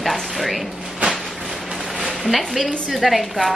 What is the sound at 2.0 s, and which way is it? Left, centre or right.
A woman's voice, centre.